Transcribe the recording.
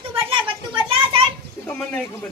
બદલાય, બધું બદલાય સાહેબ. એ તો મને નહીં ખબર.